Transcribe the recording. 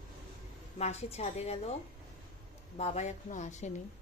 মাসি ছাদে গেল, বাবাই এখনো আসেনি।